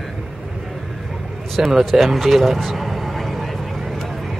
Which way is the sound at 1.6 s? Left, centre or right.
Centre.